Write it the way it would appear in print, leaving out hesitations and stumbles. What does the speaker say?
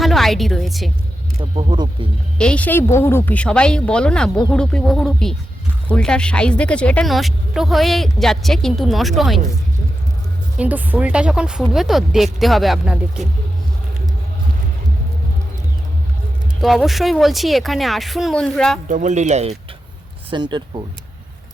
ভালো আইডি রয়েছে। এটা বহুরূপী। এই সেই বহুরূপী, সবাই বলো না বহুরূপী বহুরূপী। ফুলটার সাইজ দেখেছো? এটা নষ্ট হয়ে যাচ্ছে কিন্তু নষ্ট হয়নি, কিন্তু ফুলটা যখন ফুটবে তো দেখতে হবে আপনাদেরকে। তো অবশ্যই বলছি এখানে আসুন বন্ধুরা। ডবল ডিলাইট scented ফুল।